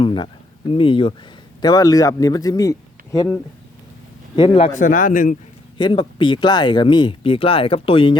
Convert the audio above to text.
น่ะ มันมีอยู่ แต่ว่าเหลือบนี่มันสิมี เห็นลักษณะหนึ่ง เห็นบักปีกลายก็มี ปีกลายกับตัวใหญ